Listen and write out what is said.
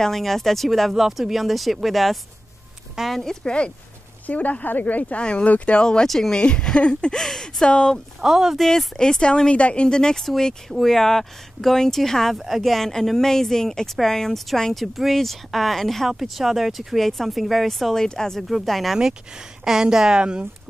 Telling us that she would have loved to be on the ship with us. And it's great. She would have had a great time. Look, they're all watching me. So all of this is telling me that in the next week we are going to have, again, an amazing experience trying to bridge and help each other to create something very solid as a group dynamic. And